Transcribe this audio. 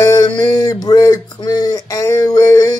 Let me break me anyway.